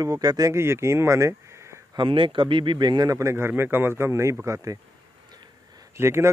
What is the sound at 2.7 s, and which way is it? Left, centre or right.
Speech, right.